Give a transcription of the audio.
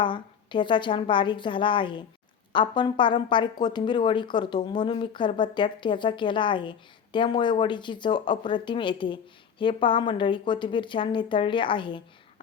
ठेचा छान बारीक झाला आहे. आपण पारंपरिक कोथिंबीर वडी करतो म्हणून मी खलबत्त्यात ठेचा केला आहे, त्यामुळे वडीची चव अप्रतिम येते. हे पहा मंडळी, कोथिंबीर छान नितळली आहे.